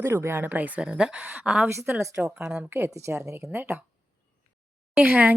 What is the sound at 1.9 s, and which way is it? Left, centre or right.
A woman's voice, right.